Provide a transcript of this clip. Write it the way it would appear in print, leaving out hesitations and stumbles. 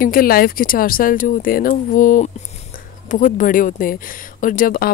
क्योंकि लाइफ के 4 साल जो होते हैं ना वो बहुत बड़े होते हैं और जब आप।